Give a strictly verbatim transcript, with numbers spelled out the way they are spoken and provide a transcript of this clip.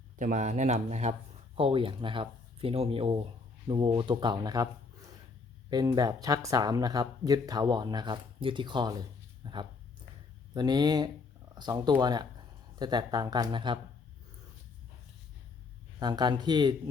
จะมาแนะนำนะครับข้อเหวี่ยงนะครับ Fino Mio Nuvo ตัวเก่านะครับ เป็นแบบชัก สาม นะครับ ยึดถาวรนะครับ ยึดที่ข้อเลยนะครับ ตัวนี้ สอง ตัวเนี่ยจะแตกต่างกันนะครับ ต่างกันที่